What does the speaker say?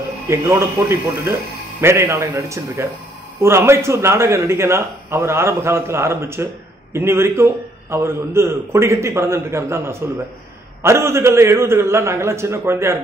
எங்களோட போட்டி போட்டுட்டு மேடை நாடகம் நடிச்சுட்டு இருக்கார். ஒரு அமைச்சூர் நாடக நடிகனா அவர் ஆரம்ப காலத்தில் ஆரம்பித்து இன்னி வரைக்கும் அவருக்கு வந்து கொடிகட்டி பறந்துட்டு இருக்காருன்னு தான் நான் சொல்லுவேன். 60களில் 70களில் நாங்கள்லாம் சின்ன குழந்தையா.